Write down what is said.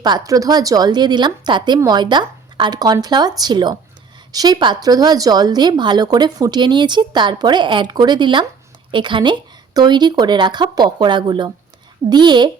পাত্র ধোয়া জল দিয়ে দিলাম, তাতে ময়দা আর কর্নফ্লাওয়ার ছিল। সেই পাত্র ধোয়া জল দিয়ে ভালো করে ফুটিয়ে নিয়েছি। তারপরে অ্যাড করে দিলাম এখানে তৈরি করে রাখা পকোড়াগুলো দিয়ে।